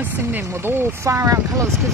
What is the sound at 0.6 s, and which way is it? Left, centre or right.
Speech, right.